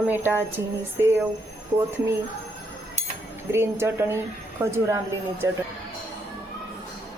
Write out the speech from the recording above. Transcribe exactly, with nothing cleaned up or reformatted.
ટમેટા, ઝીણી સેવ, કોથમીર, ગ્રીન ચટણી, ખજૂર આંબલીની ચટણી.